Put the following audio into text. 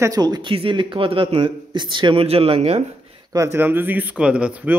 Котёл 250 kvadratni isitishga mo'ljallangan. Kvartiramiz o'zi 100 kvadrat. Bu.